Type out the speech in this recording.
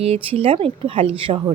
গিয়েছিলাম একটু হালি শহর।